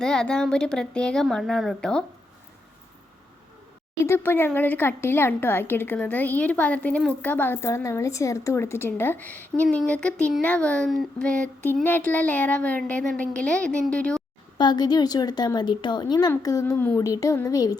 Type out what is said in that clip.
അതാകുമ്പോൾ ഒരു പ്രത്യേക മണ്ണാണ് കേട്ടോ. ഇതിപ്പോൾ ഞങ്ങളൊരു കട്ടിയിലാണ് കേട്ടോ ആക്കിയെടുക്കുന്നത്. ഈ ഒരു പാത്രത്തിന്റെ മുക്കാൽ ഭാഗത്തോളം നമ്മൾ ചേർത്ത് കൊടുത്തിട്ടുണ്ട്. ഇനി നിങ്ങൾക്ക് തിന്നായിട്ടുള്ള ലെയറാണ് വേണ്ടതെന്നുണ്ടെങ്കിൽ ഇതിന്റെ ഒരു പകുതി ഒഴിച്ചു കൊടുത്താൽ മതി കേട്ടോ. ഇനി നമുക്കിതൊന്ന് മൂടിയിട്ട് ഒന്ന് വേവിച്ചെടുക്കാം.